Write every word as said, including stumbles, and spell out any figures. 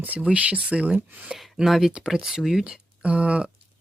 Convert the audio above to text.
Вищі сили навіть працюють. Е,